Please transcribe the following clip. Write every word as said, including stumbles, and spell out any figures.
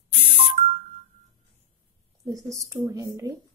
This is two Henry.